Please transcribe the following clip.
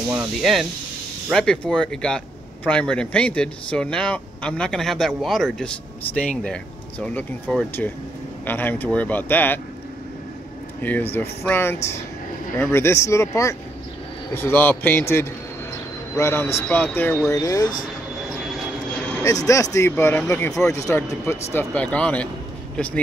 One on the end, right before it got primered and painted. So now I'm not gonna have that water just staying there. So I'm looking forward to not having to worry about that. Here's the front. Remember this little part? This is all painted right on the spot there where it is. It's dusty, but I'm looking forward to starting to put stuff back on it. Just need